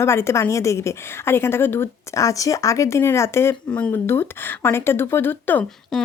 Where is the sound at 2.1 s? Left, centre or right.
Left.